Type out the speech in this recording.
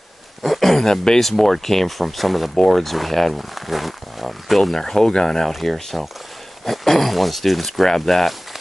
That baseboard came from some of the boards we had when we were building our hooghan out here, so one of the students grabbed that.